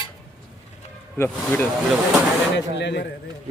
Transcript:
ఇదో video video.